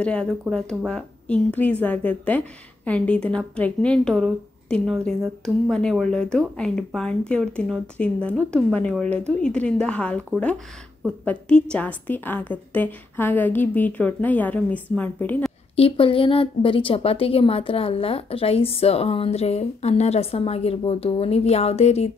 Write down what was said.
ಅದು ಕೂಡ ತುಂಬ ಇನ್ಕ್ರೀಸ್ ಆಗುತ್ತೆ. ಆ್ಯಂಡ್ ಇದನ್ನು ಪ್ರೆಗ್ನೆಂಟ್ ಅವರು ತಿನ್ನೋದ್ರಿಂದ ತುಂಬಾ ಒಳ್ಳೆಯದು, ಆ್ಯಂಡ್ ಬಾಣಂತಿಯವ್ರು ತಿನ್ನೋದ್ರಿಂದನೂ ತುಂಬಾ ಒಳ್ಳೆಯದು. ಇದರಿಂದ ಹಾಲು ಕೂಡ ಉತ್ಪತ್ತಿ ಜಾಸ್ತಿ ಆಗುತ್ತೆ. ಹಾಗಾಗಿ ಬೀಟ್ರೋಟ್ನ ಯಾರೂ ಮಿಸ್ ಮಾಡಬೇಡಿ. ಈ ಪಲ್ಯನ ಬರೀ ಚಪಾತಿಗೆ ಮಾತ್ರ ಅಲ್ಲ, ರೈಸ್ ಅಂದರೆ ಅನ್ನ ರಸಮ್ ಆಗಿರ್ಬೋದು, ನೀವು ಯಾವುದೇ ರೀತಿ.